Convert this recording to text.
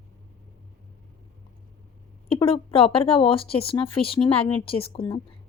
ఇప్పుడు ప్రాపర్గా వాష్ చేసిన ఫిష్ని మ్యాగ్నేట్ చేసుకుందాం.